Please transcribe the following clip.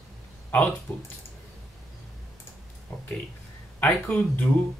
Output. Okay, I could do